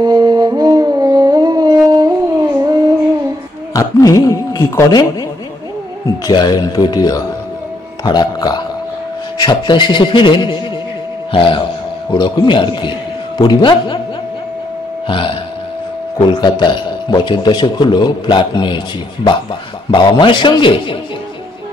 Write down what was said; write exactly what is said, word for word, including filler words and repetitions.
আপনি কি করেন? জয়নপেটিয়া, ফারাক্কা। সপ্তাহ শেষে ফেরেন? হ্যাঁ, ওরকমই আর কি। পরিবার? হ্যাঁ, কলকাতায়। বছর দশেক হলো ফ্ল্যাট নিয়েছি। বাহ, বাবা মায়ের সঙ্গে?